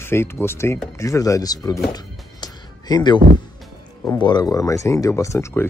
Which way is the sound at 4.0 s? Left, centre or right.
Centre.